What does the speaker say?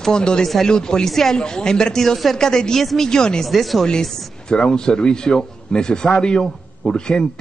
Fondo de Salud Policial ha invertido cerca de 10 millones de soles. Será un servicio necesario, urgente.